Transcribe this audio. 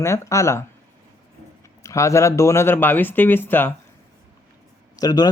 आला. हा झाला 2022-23चा. तर दोन